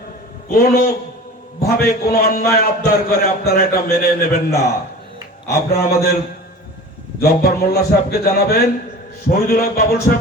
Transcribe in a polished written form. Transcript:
কোনো ভাবে কোনো অন্যায় আবদার করে আপনারা এটা মেনে নেবেন না। আপনারা আমাদের জব্বার মোল্লা সাহেবকে জানাবেন, শহীদুল হক বাবুল সাহেব।